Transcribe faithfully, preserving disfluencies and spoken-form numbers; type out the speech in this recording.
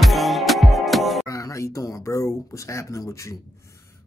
From. Brian, how you doing, bro? What's happening with you?